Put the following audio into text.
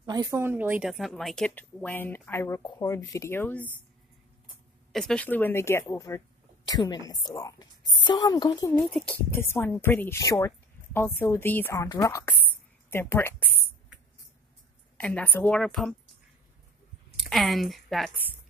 My phone really doesn't like it when I record videos, especially when they get over 2 minutes long. So I'm going to need to keep this one pretty short. Also, these aren't rocks, they're bricks. And that's a water pump. And that's